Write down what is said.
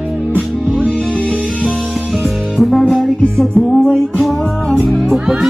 Kung mabalik ka sa buhay ko, kung.